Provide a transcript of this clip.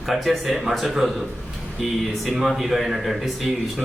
Cut చేస్తే మరుసటి రోజు ఈ సినిమా హీరో అయినటువంటి శ్రీ విష్ణు.